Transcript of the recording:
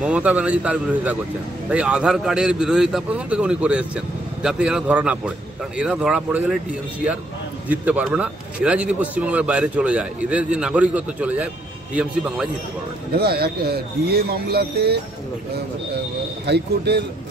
মমতা ব্যানার্জি তার বিরোধিতা করছেন। তাই আধার কার্ডের বিরোধিতা প্রথম থেকে উনি করে এসেছেন, যাতে এরা ধরা না পড়ে। কারণ এরা ধরা পড়ে গেলে টিএমসি আর জিততে পারবে না। এরা যদি পশ্চিমবাংলার বাইরে চলে যায়, এদের যে নাগরিকত্ব চলে যায়, টিএমসি বাংলায় জিততে পারবে না। দাদা, এক ডিএ মামলাতে হাইকোর্টের